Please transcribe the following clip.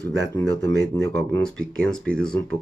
Cuidado, entendeu? Também, entendeu? Com alguns pequenos períodos um pouco.